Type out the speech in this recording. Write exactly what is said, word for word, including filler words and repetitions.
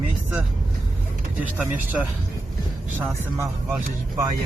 Miejsce. Gdzieś tam jeszcze szansę ma walczyć Bayer.